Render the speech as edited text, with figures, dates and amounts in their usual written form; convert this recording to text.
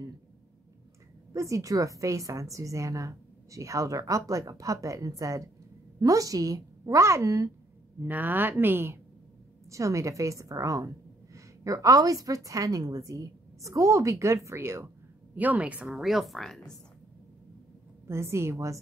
Lizzie drew a face on Susanna. She held her up like a puppet and said, "Mushy? Rotten? Not me." Jill made a face of her own. "You're always pretending, Lizzie. School will be good for you. You'll make some real friends." Lizzie was